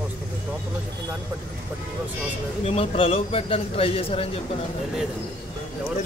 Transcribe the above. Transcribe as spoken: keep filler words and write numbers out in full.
వస్తుంది. లోపల చెప్పిన దాన్ని పట్టి పట్టించుకోవాల్సిన అవసరం లేదు. మిమ్మల్ని ప్రలోభ పెట్టడానికి ట్రై చేశారని చెప్పాను. లేదండి, ఎవరు.